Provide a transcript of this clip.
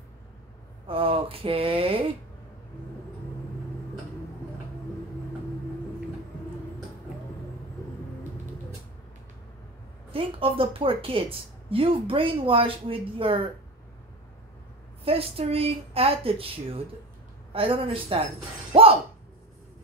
Okay. Think of the poor kids you've brainwashed with your festering attitude. I don't understand. Whoa!